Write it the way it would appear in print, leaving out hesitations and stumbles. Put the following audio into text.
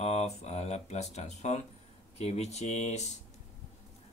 Of Laplace transform, okay, which is